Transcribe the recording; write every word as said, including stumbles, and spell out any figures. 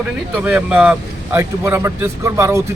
করিনি, তবে একটু পরে আমরা টেস্ট করবো। আর অতিথি।